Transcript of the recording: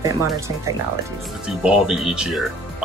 Monitoring technologies. It's evolving each year.